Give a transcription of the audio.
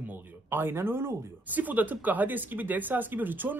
oluyor? Aynen öyle oluyor. Sifu da tıpkı Hades gibi, Dead Cells gibi, Returnal.